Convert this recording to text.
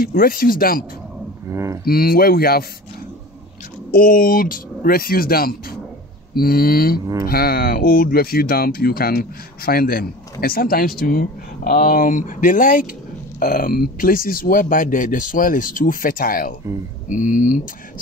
Refuse dump, where we have old refuse dump. Old refuse dump, you can find them. And sometimes too, they like places whereby the soil is too fertile.